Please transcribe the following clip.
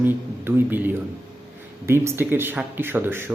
2 billion. বিমস্টেকের ৭টি সদস্য।